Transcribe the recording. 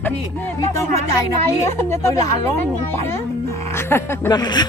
พี่ต้องเข้าใจนะพี่ เวลาล่องลงไปมันหนา นะคะ